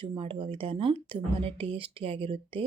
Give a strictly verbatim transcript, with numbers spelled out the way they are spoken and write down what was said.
ಮಾಡುವ ವಿಧಾನ ತುಂಬಾ ಟೇಸ್ಟಿಯಾಗಿರುತ್ತೆ.